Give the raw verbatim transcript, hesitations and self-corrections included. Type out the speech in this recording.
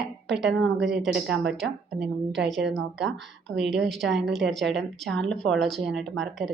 പെട്ടെന്ന് നമുക്ക് ചെയ്തെടുക്കാൻ പറ്റും. അപ്പം നിങ്ങളും ട്രൈ ചെയ്ത് നോക്കുക. അപ്പോൾ വീഡിയോ ഇഷ്ടമായെങ്കിൽ തീർച്ചയായിട്ടും ചാനൽ ഫോളോ ചെയ്യാനായിട്ട് മറക്കരുത്.